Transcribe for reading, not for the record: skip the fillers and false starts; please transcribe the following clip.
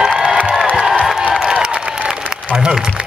I hope.